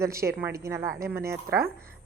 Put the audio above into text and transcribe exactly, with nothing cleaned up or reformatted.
Share ಮಾಡಿದ್ದೀನಲ್ಲ ಹಳೆ ಮನೆ ಹತ್ರ.